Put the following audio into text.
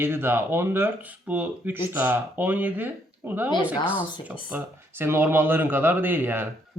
7 daha 14. Bu 3 3. daha 17. Bu da 18. Bir daha 18. Çok da senin ormanların kadar değil yani.